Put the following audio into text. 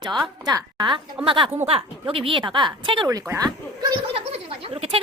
자, 엄마가 고모가 여기 위에다가 책을 올릴 거야. 그럼 이거 거의 다 부서지는 거 아니야? 이렇게 책.